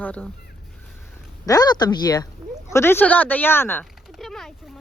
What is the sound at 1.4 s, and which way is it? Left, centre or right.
Speech, centre.